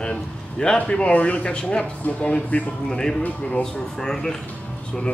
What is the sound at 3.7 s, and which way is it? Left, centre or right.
Speech, centre.